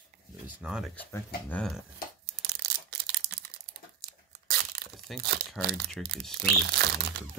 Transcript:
I was not expecting that. I think the card trick is still the same for